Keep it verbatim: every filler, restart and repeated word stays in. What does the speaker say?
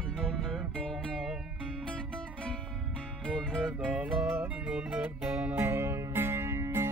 Yol ver bana. Yol ver dağlar, yol ver bana.